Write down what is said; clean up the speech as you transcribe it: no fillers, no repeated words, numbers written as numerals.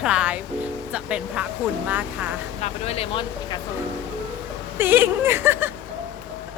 Subscribe จะเป็นพระคุณมากค่ะ ตามไปด้วยเลมอนปิกัสโซ ติง